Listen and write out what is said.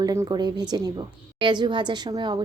Golden করে ভেজে নেব। পেঁয়াজু ভাজার সময়।